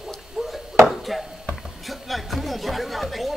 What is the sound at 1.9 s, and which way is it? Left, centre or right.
Chatter, centre.